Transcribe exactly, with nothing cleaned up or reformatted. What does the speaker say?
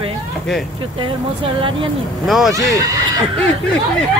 ¿Qué? Que usted es hermoso de la Arianita. No, sí.